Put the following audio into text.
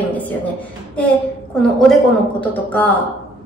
いんですよね。で、このおでこのこととか、